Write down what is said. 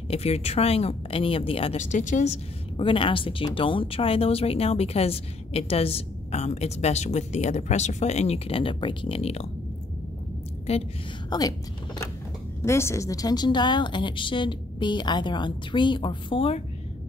If you're trying any of the other stitches, we're going to ask that you don't try those right now because it does, it's best with the other presser foot and you could end up breaking a needle. Good. Okay. This is the tension dial and it should be either on 3 or 4.